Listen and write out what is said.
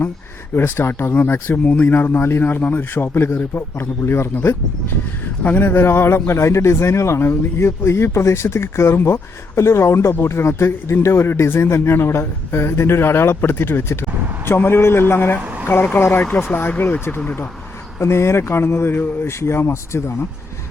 ഇവിടെ സ്റ്റാർട്ടാകുന്നത്. മാക്സിമം 3 ദിനാർ 4 ദിനാർ എന്നാണ് ഒരു ഷോപ്പിൽ കയറിയപ്പോൾ പുള്ളി പറഞ്ഞത്. അങ്ങനെ ധാരാളം കണ്ടോ, അതിന്റെ ഡിസൈനുകളാണ്. ഈ പ്രദേശത്തേക്ക് കയറുമ്പോൾ വലിയൊരു റൗണ്ട് അബൌട്ടിനകത്ത് ഇതിന്റെ ഒരു ഡിസൈൻ തന്നെയാണ് ഇവിടെ ഇതിന്റെ ഒരു അടയാളപ്പെടുത്തിയിട്ട് വെച്ചിട്ട്. ചുമരുകളിലെല്ലാം അങ്ങനെ കളറായിട്ടുള്ള ഫ്ലാഗുകൾ വെച്ചിട്ടുണ്ട് കേട്ടോ. അത് നേരെ കാണുന്നത് ഒരു ഷിയ മസ്ജിദാണ്.